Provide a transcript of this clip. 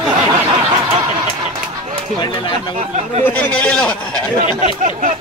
ते मेलेलं होतं.